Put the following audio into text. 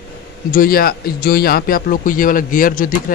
जो यहाँ पे आप लोग को ये वाला गियर जो दिख रहा है।